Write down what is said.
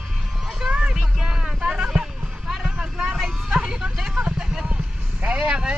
Parang magra-rides tayo nito. Kaya, kaya.